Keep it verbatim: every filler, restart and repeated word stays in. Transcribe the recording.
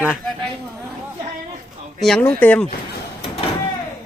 นะ อิหยังลุงเต็ม